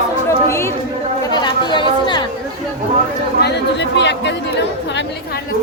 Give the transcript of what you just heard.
ভিড়, এখানে রাতি হয়ে গেছে না, জিলেপি 1 কেজি নিলাম, সবাই মিলে খাওয়া।